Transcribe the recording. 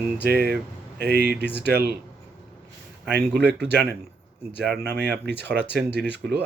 যে এই ডিজিটাল আইনগুলো একটু জানেন, যার নামে আপনি ছড়াচ্ছেন জিনিসগুলো।